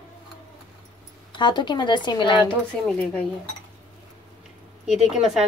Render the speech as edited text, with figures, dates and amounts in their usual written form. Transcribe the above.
हाथों की मदद से मिलाएंगे, हाथों से मिलेगा ये। ये देखिए मसाला।